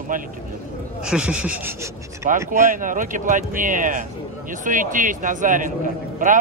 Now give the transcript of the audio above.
Маленький, блядь. Спокойно, руки плотнее. Не суетись, Назаренко.